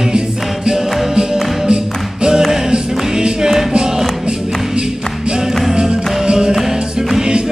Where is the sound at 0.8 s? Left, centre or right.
Centre.